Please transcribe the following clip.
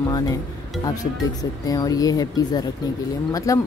सामान है, आप सब देख सकते हैं। और ये है पिज़्ज़ा रखने के लिए, मतलब।